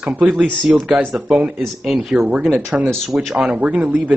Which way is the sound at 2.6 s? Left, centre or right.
Right.